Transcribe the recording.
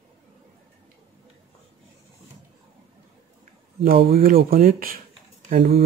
Now we will open it and we